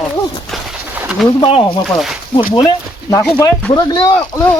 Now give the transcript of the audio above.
રોજ બાળો હોમાં પડે. બોલ બોલે નાખું ભાઈ. બરક લ્યો.